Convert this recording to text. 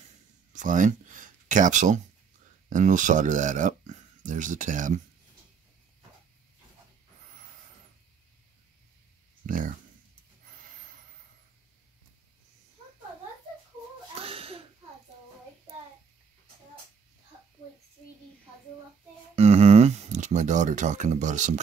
Fine. Capsule. And we'll solder that up. There's the tab. There. Papa, that's a cool elephant puzzle, like that like 3D puzzle up there. Mm-hmm. That's my daughter talking about some